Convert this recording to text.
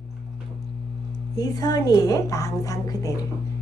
이선희의 나 항상 그대를.